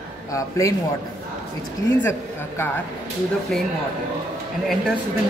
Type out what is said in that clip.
plain water, which cleans a car through the plain water and enters to the